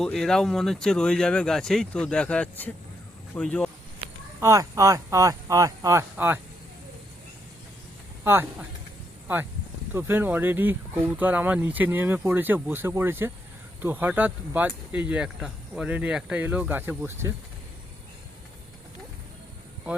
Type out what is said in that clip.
এরাও মনে হচ্ছে রয়ে যাবে গাছেই। তো দেখা যাচ্ছে ওই যে আয় আয় আয় আয় আয় আয় আয় আয় আয়। তো ফ্রেন্ড অলরেডি কবুতর আমার নিচে নেমে পড়েছে, বসে পড়েছে। তো হঠাৎ বা এই যে একটা অলরেডি একটা এলো গাছে বসছে।